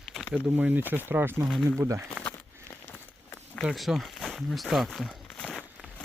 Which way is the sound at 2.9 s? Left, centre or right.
Left.